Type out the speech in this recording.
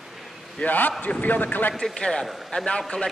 Yep, do you feel the collected canter? And now collect.